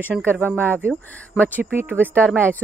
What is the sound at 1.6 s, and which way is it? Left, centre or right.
Speech, right.